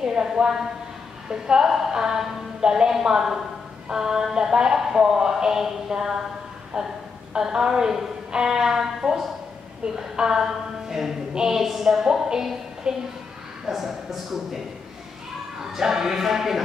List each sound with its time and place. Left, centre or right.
0.0 s speech: centre
7.3 s speech: centre
13.7 s a man's voice: centre
15.6 s speech: centre